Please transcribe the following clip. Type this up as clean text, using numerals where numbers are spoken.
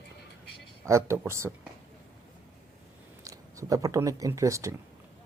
আয়ত্ত করছে। তো ব্যাপারটা অনেক ইন্টারেস্টিং।